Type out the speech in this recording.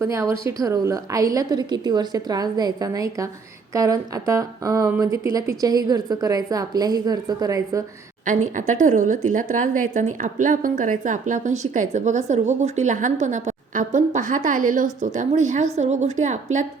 पण यावर्षी ठरवलं, आईला तरी किती वर्ष त्रास द्यायचा नाही का, कारण आता म्हणजे तिला तिच्याही घरचं करायचं, आपल्याही घरचं करायचं. आणि आता ठरवलं तिला त्रास द्यायचा नाही, आपलं आपण करायचं, आपलं आपण शिकायचं. बघा, सर्व गोष्टी लहानपणापासून आपण पाहत आलेलो असतो, त्यामुळे ह्या सर्व गोष्टी आपल्यात.